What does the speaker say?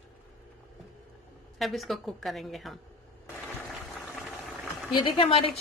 अब इसको कुक करेंगे हम। ये देखिए हमारे।